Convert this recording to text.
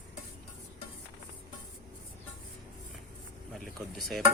మళ్ళీ కొద్దిసేపు.